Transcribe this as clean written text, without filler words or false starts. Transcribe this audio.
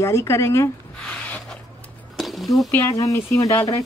तैयारी करेंगे। 2 प्याज हम इसी में डाल रहे हैं।